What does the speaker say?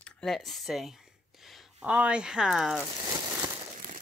Let's see. I have